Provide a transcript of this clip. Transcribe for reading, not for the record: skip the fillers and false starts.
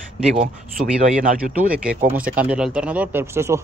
Digo, subido ahí en el YouTube de que cómo se cambia el alternador, pero pues eso.